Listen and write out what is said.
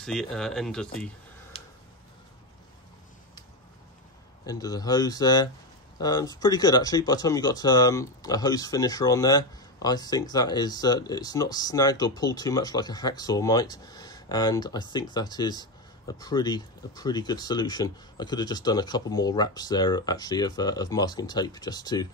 The end of the hose there. It's pretty good actually. By the time you got a hose finisher on there, I think that is it's not snagged or pulled too much like a hacksaw might, and I think that is a pretty good solution. I could have just done a couple more wraps there actually of masking tape just to